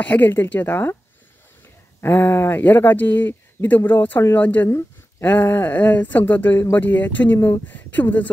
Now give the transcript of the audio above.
해결될지어다. 여러 가지 믿음으로 손을 얹은 성도들 머리에 주님의 피 묻은.